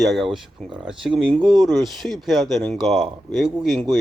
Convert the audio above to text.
이야기하고 싶은 거나 지금 인구를 수입해야 되는 거, 외국 인구.